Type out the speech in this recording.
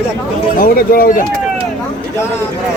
ওটা জোড়া, ওটা।